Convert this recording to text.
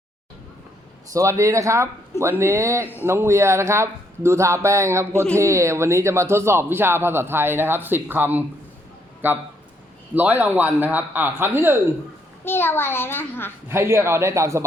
สวัสดีนะครับ วันนี้น้องเวียนะครับ ดูทาแป้งครับโคตรเท่วันนี้จะมาทดสอบวิชาภาษาไทยนะครับ10คำกับ100รางวัลนะครับ คำที่หนึ่ง มีรางวัลอะไรบ้างคะ ให้เลือกเอาได้ตามสบาย